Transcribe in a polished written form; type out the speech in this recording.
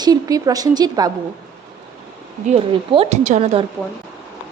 শিল্পী প্রসেনজিৎ বাবু। Bureau report, Janadarpan.